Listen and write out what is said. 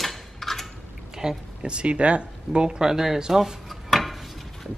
Okay, you can see that bolt right there is off.